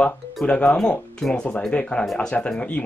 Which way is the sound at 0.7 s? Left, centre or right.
Centre.